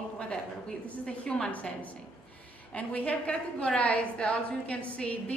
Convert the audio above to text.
Whatever. This is the human sensing. And we have categorized, as you can see,